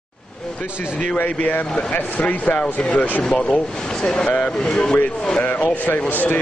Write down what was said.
This is the new ABM F3000 version model with all stainless steel.